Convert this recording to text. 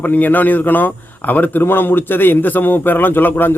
நீங்கள் என்ன பண்ணியிருக்கணும், அவர் திருமணம் முடிச்சதை எந்த சமூக பேரெல்லாம் சொல்லக்கூடாதுன்னு.